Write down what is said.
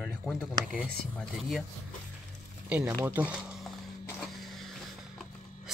Les cuento que me quedé sin batería en la moto.